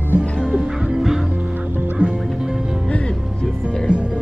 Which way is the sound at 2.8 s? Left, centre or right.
Left.